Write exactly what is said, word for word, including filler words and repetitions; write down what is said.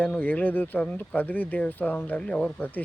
ಎಳೆದು ತಂದು ಕದ್ರಿ ದೇವಸ್ಥಾನದಲ್ಲಿ ಅವರು ಪ್ರತಿಷ್ಠೆ.